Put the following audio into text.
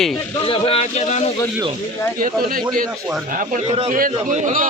એટલે ભાઈ આ કે નાનું કરજો. એ તો નહીં કે. હા, પણ તો કે.